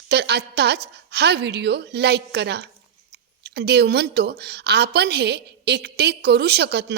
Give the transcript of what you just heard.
तर आत्ताच हा व्हिडिओ लाईक करा. देव म्हणतो, आपण हे एकटे करू शकत नाही.